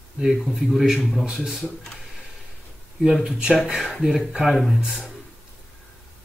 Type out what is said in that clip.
The configuration process. You have to check the requirements.